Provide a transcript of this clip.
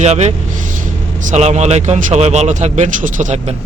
যাবে। সালামু আলাইকুম, সবাই ভালো থাকবেন, সুস্থ থাকবেন।